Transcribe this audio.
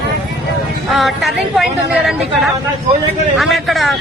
Turning point ఉంది కదండి ఇక్కడ, ఆమె అక్కడ.